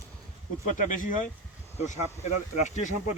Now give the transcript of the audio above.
উৎপাতটা বেশি হয়। তো সাপ এরা রাষ্ট্রীয় সম্পদ।